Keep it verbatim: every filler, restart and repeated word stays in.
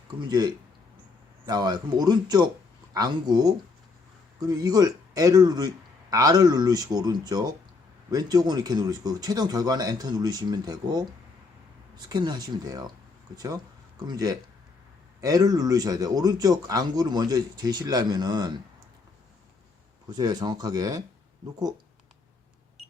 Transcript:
그럼 이제 나와요. 그럼 오른쪽 안구, 그럼 이걸 L을 누르 R을 누르시고 오른쪽, 왼쪽은 이렇게 누르시고 최종 결과는 엔터 누르시면 되고 스캔을 하시면 돼요. 그렇죠? 그럼 이제 L을 누르셔야 돼요. 오른쪽 안구를 먼저 재시려면은 보세요. 정확하게 놓고.